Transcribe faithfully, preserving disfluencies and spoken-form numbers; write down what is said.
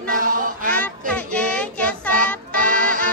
ណោអត្ថយេចសត្តា។